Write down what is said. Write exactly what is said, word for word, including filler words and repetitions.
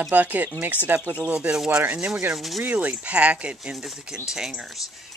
A bucket and mix it up with a little bit of water, and then we're gonna really pack it into the containers.